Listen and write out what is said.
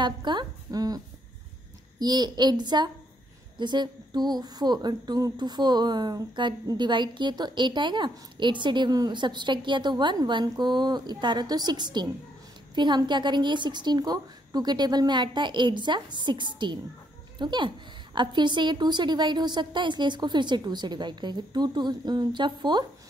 आपका ये 8 जा, जैसे 2 4 2 2 4 का डिवाइड किए तो 8 आएगा, 8 से सब्सट्रैक्ट किया तो 1, 1 को उतारा तो 16। फिर हम क्या करेंगे, ये 16 को 2 के टेबल में आता है, 8 जा 16। ठीक है, अब फिर से ये 2 से डिवाइड हो सकता है, इसलिए इसको फिर से 2 से डिवाइड करेंगे, 2 2 जा 4।